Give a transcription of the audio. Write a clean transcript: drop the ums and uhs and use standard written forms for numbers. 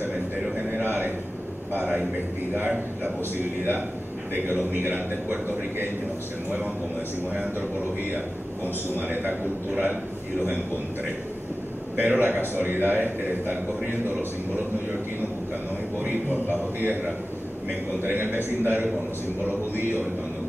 Cementerios generales para investigar la posibilidad de que los migrantes puertorriqueños se muevan, como decimos en antropología, con su maleta cultural, y los encontré. Pero la casualidad es que de estar corriendo los símbolos neoyorquinos buscando a mis boricuas bajo tierra, me encontré en el vecindario con los símbolos judíos, y cuando